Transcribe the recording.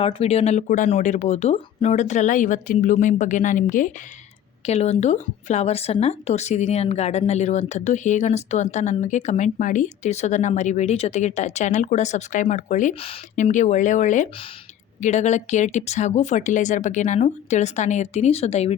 Short ವಿಡಿಯೋನಲ್ಲೂ ಕೂಡ ನೋಡಿರ್ಬೋದು. ನೋಡಿದ್ರಲ್ಲ, ಇವತ್ತಿನ ಬ್ಲೂಮಿಂಗ್ ಬಗ್ಗೆ ನಾನು ನಿಮಗೆ ಕೆಲವೊಂದು ಫ್ಲವರ್ಸನ್ನು ತೋರಿಸಿದ್ದೀನಿ ನನ್ನ ಗಾರ್ಡನ್ನಲ್ಲಿರುವಂಥದ್ದು. ಹೇಗನ್ನಿಸ್ತು ಅಂತ ನನಗೆ ಕಮೆಂಟ್ ಮಾಡಿ ತಿಳಿಸೋದನ್ನು ಮರಿಬೇಡಿ. ಜೊತೆಗೆ ಚಾನಲ್ ಕೂಡ ಸಬ್ಸ್ಕ್ರೈಬ್ ಮಾಡ್ಕೊಳ್ಳಿ. ನಿಮಗೆ ಒಳ್ಳೆ ಒಳ್ಳೆ ಗಿಡಗಳ ಕೇರ್ ಟಿಪ್ಸ್ ಹಾಗೂ ಫರ್ಟಿಲೈಸರ್ ಬಗ್ಗೆ ನಾನು ತಿಳಿಸ್ತಾನೆ ಇರ್ತೀನಿ. ಸೊ ದಯವಿಟ್ಟು.